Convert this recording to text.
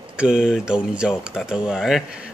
Ke daun hijau, aku tak tahu lah eh.